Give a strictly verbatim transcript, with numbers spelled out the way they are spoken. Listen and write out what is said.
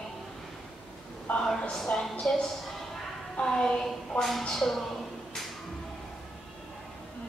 Or a scientist. I want to.